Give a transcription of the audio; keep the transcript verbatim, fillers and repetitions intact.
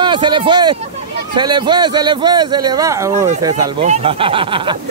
Se le fue, se le fue, se le fue, se le va. Uy, se salvó.